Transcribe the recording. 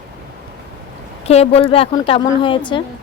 খেয়ে বলবে এখন কেমন হয়েছে।